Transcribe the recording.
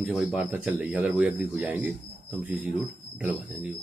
उनसे हमारी वार्ता चल रही है, अगर वो एग्री हो जाएंगे तो हम सीसी रोड डलवा देंगे।